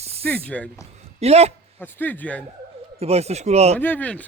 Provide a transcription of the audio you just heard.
Tydzień. Ile? A z tydzień. Chyba jesteś kurwa. No nie wiem.